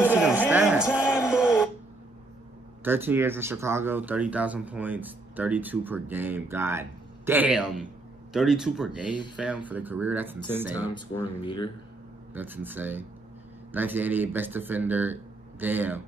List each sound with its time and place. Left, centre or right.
0.0 s music: centre
1.1 s a sound: centre
2.8 s speech: centre
11.4 s speech: centre
12.4 s speech: centre